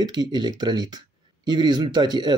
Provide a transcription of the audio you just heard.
Жидкий электролит. И в результате